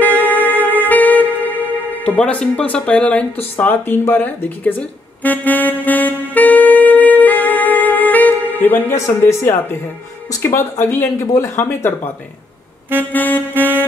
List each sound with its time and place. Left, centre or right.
0.3 s music: left
2.1 s speech: centre
3.3 s speech: left
5.2 s saxophone: left
9.2 s speech: left
11.1 s speech: left
13.1 s saxophone: left